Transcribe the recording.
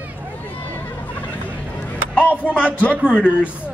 All for my duck rooters.